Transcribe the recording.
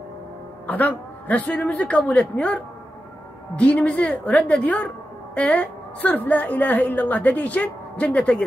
Adam Resulümüzü kabul etmiyor, dinimizi reddediyor. Sırf la ilahe illallah dediği için cennete girecek.